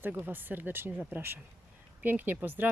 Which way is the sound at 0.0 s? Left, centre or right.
Right.